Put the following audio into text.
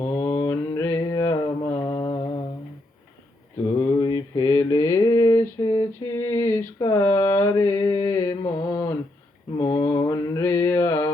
মন রে আমার, তুই ফেলে এসেছিস কারে মন, মন রে।